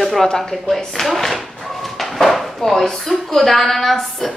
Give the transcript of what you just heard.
Ho provato anche questo. Poi succo d'ananas.